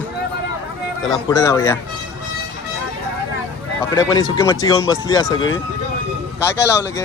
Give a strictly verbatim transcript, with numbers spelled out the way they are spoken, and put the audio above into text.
चला, पुढे जाऊया. अकडे पण ही सुकी मच्छी घेऊन बसली आहे सगळी. काय काय लावलं गे?